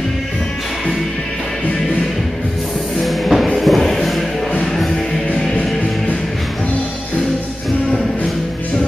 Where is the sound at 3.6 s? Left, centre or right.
Centre.